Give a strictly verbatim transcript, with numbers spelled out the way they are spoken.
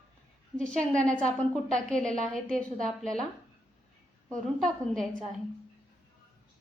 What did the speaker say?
जे शेंगदाण्याचा आपण कुट्टा केलेला आहे ते सुद्धा आपल्याला वरून टाकून द्यायचं आहे.